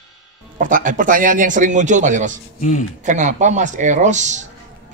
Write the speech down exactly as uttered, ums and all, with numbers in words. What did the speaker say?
Perta- eh, pertanyaan yang sering muncul, Mas Eros. Hmm. Kenapa Mas Eros